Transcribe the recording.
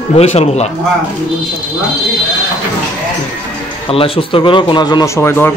বরিশাল ভোলা। হ্যাঁ, বরিশাল ভোলা। আল্লাহ সুস্থ করুক, ওনার জন্য সবাই দোয়া।